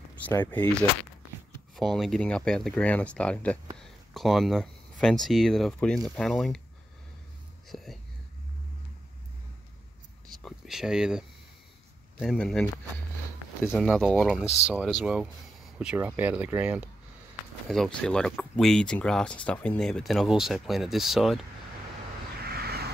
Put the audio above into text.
Snow peas are finally getting up out of the ground and starting to climb the fence here that I've put in, the panelling. So just quickly show you them, and then there's another lot on this side as well, which are up out of the ground. There's obviously a lot of weeds and grass and stuff in there, but then I've also planted this side.